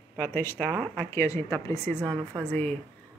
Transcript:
Para testar. Aqui a gente tá precisando fazer.